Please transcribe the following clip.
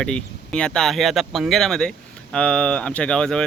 मी आता आहे आता पंगेरामध्ये, आमच्या गावाजवळ.